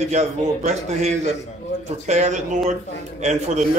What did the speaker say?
Together, Lord. Bless the hands that prepared it, Lord, and for the